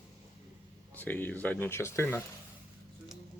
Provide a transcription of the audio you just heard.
Це її задня частина.